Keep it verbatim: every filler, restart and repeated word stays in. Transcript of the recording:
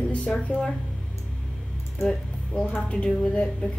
Circular, but we'll have to do with it because.